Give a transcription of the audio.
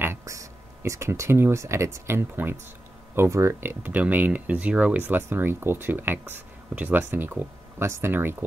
x is continuous at its endpoints over the domain 0 is less than or equal to x, which is less than or equal